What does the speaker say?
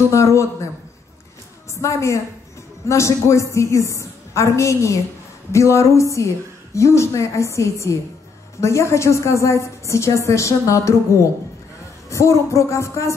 Международным. С нами наши гости из Армении, Белоруссии, Южной Осетии. Но я хочу сказать сейчас совершенно о другом. Форум про Кавказ.